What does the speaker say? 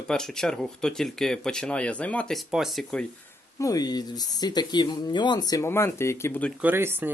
В першу чергу, хто тільки починає займатися пасікою. Ну і всі такі нюанси, моменти, які будуть корисні.